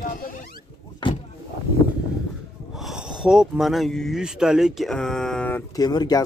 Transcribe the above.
Xo'p, mana 100 talik temir gaz.